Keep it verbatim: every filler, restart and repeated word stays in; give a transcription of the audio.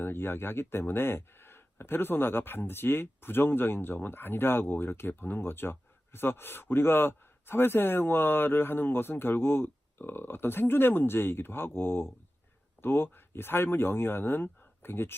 이야기하기 때문에 페르소나가 반드시 부정적인 점은 아니라고 이렇게 보는 거죠. 그래서 우리가 사회생활을 하는 것은 결국 어, 어떤 생존의 문제이기도 하고 또 이 삶을 영위하는 굉장히.